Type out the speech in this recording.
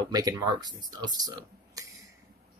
making marks and stuff, so.